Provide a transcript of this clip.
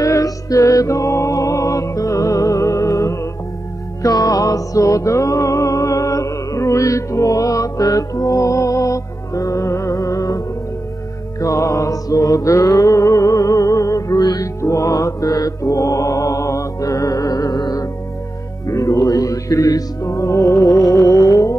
Este dată, ca s-o dărui toată, toată, ca s-o dărui toată, toată lui Hristos.